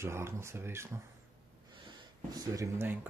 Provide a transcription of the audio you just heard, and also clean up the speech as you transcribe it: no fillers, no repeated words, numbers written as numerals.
Дуже гарно все вийшло. Все рівненько.